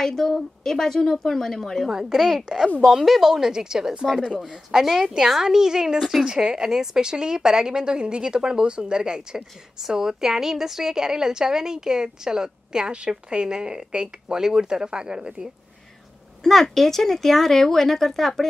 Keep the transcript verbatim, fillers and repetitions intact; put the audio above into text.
ફાયદો એ બાજુનો પણ મને મળ્યો. ગ્રેટ. બોમ્બે બહુ નજીક છે વલસાડથી. બોમ્બે બહુ નજીક અને ત્યાંની જે ઇન્ડસ્ટ્રી છે અને સ્પેશિયલી પરાગીબેન તો હિન્દી ગીતો પણ બહુ સુંદર ગાય છે, સો ત્યાંની ઇન્ડસ્ટ્રીએ ક્યારેય લલચાવે નહીં કે ચલો ત્યાં શિફ્ટ થઈને કંઈક બોલિવૂડ તરફ આગળ વધીએ? ના, એ છે ને, ત્યાં રહેવું એના કરતાં આપણે.